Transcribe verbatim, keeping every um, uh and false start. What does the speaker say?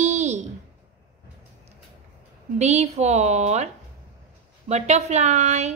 B for butterfly.